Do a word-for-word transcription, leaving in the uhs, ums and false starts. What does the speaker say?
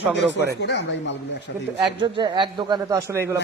সংগ্রহ করেন। করে আমরা এই মালগুলো একসাথে কিন্তু একজন যে এক দোকানে তো আসলে এগুলো।